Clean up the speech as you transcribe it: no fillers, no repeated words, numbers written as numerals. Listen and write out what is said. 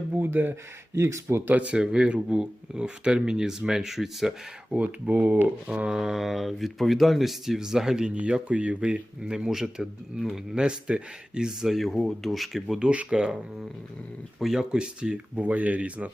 Буде, і експлуатація виробу в терміні зменшується. От, бо відповідальності взагалі ніякої ви не можете, ну, нести із-за його дошки, бо дошка по якості буває різна.